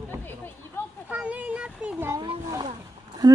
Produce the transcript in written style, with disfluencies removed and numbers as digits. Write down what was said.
하늘 높이 날아가봐.